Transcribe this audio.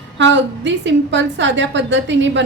हा अगदी सिंपल साध्या पद्धतीने.